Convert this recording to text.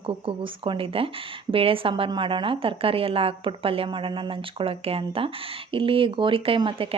ಕೂಗಿಸ್ಕೊಂಡಿದ್ದೆ. ಬೇಳೆ ಸಾಂಬಾರು ಮಾಡೋಣ, ತರಕಾರಿ ಎಲ್ಲ ಹಾಕ್ಬಿಟ್ಟು ಪಲ್ಯ ಮಾಡೋಣ ನಂಚ್ಕೊಳ್ಳೋಕ್ಕೆ ಅಂತ. ಇಲ್ಲಿ ಗೋರಿಕಾಯಿ ಮತ್ತು.